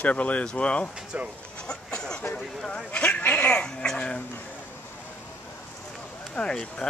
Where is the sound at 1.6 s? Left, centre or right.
Centre.